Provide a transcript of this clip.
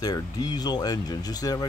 There, diesel engines. You see that right?